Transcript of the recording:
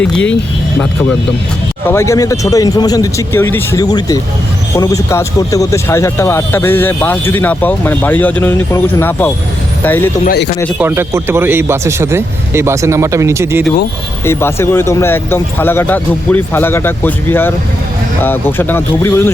গিয়েই ভাত খাবো একদম। সবাইকে আমি একটা ছোটো ইনফরমেশন দিচ্ছি, কেউ যদি শিলিগুড়িতে কোনো কিছু কাজ করতে করতে 7:30 বা 8টা বেজে যায়, বাস যদি না পাও, মানে বাড়ি যাওয়ার জন্য যদি কোনো কিছু না পাও, তাইলে তোমরা এখানে এসে কন্ট্যাক্ট করতে পারো এই বাসের সাথে। এই বাসের নাম্বারটা আমি নিচে দিয়ে দেবো। এই বাসে করে তোমরা একদম ফালাকাটা, ধূপগুড়ি, ফালাকাটা, কোচবিহার, ঘোকসাডাঙ্গা, ধুবড়ি পর্যন্ত।